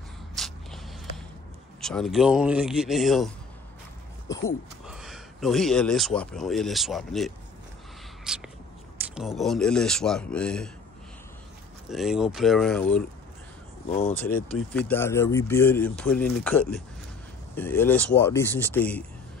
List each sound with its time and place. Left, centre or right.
0.4 s a sound: centre
1.8 s speech: centre
4.5 s speech: centre
8.2 s a sound: centre
8.9 s speech: centre
11.9 s speech: centre
13.8 s speech: centre
14.1 s speech: centre